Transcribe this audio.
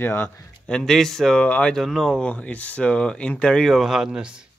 Yeah, and this I don't know, it's interior hardness.